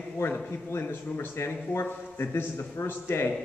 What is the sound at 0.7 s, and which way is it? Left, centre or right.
A man's voice, left.